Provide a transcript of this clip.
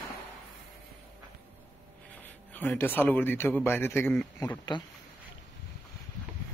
এখন এটা চালু করে দিতে হবে বাইরে থেকে মোটরটা।